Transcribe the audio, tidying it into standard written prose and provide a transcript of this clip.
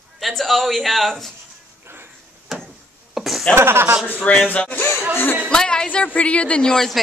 That's all we have. That was the worst Rams. My eyes are prettier than yours.